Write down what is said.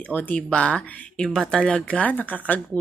O, di ba? Iba talaga, nakakagulat.